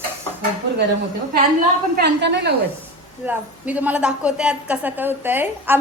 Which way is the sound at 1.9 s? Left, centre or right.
Right.